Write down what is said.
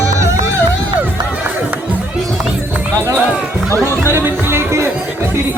നമ്മൾ 1.5 മിനിറ്റിലേക്ക് എത്തിയിരിക്കുന്നു.